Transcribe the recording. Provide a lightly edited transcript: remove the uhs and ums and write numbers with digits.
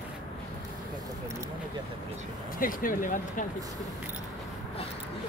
Que coge el limones y hace presión, ¿eh? Que me levantan.